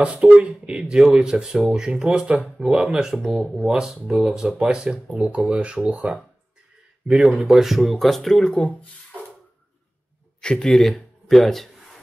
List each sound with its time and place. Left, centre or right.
0.0 s speech: right
7.5 s speech: centre
10.4 s speech: centre
11.2 s a sound: centre